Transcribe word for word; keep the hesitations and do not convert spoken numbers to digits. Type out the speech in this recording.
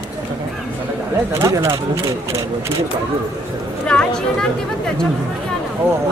राज येणार तेव्हा त्याच्याबरोबर घ्या ना.